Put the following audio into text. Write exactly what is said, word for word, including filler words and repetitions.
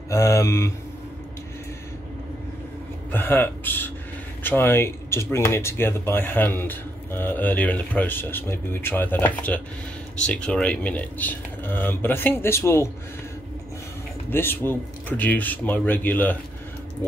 Um, perhaps try just bringing it together by hand uh, earlier in the process. Maybe we try that after six or eight minutes. Um, but I think this will this will produce my regular.